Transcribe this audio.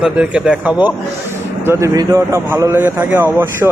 আপনাদেরকে দেখাবো। যদি ভিডিওটা ভালো লেগে থাকে অবশ্যই।